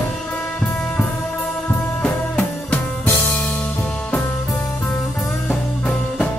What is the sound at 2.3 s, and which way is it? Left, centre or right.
Music, left.